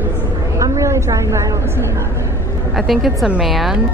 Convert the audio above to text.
I'm really trying, but I don't see enough. I think it's a man.